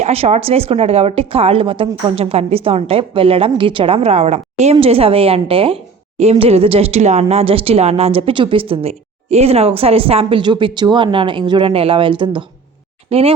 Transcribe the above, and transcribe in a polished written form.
ఆ షార్ట్స్ వేసుకున్నాడు కాబట్టి కాళ్ళు మొత్తం కొంచెం కనిపిస్తూ ఉంటాయి. వెళ్ళడం, గిచ్చడం, రావడం. ఏం చేసావే అంటే ఏం చేయలేదు, జస్ట్ ఇలా అన్నా, జస్ట్ ఇలా అన్నా అని చెప్పి చూపిస్తుంది. ఏది నాకు ఒకసారి శాంపిల్ చూపించు అన్నాను. ఇంక చూడండి ఎలా వెళ్తుందో. నేనేం.